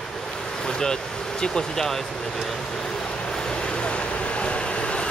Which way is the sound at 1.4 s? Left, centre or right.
Centre.